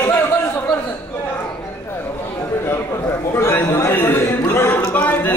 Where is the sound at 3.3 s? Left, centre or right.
Left.